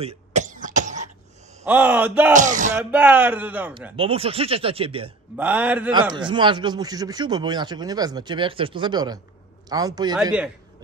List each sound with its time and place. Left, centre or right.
0.0 s cough: right
1.6 s speech: centre
2.3 s speech: right
2.7 s speech: centre
3.9 s speech: centre
5.4 s speech: centre